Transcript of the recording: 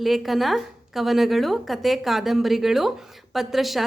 ಲೇಖನ, ಕವನಗಳು, ಕತೆ, ಕಾದಂಬರಿಗಳು, ಪತ್ರಶಾಸ್ತ್ರ.